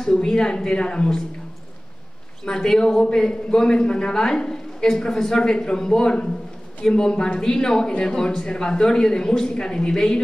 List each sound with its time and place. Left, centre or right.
0.0 s a man's voice: centre
2.4 s a man's voice: centre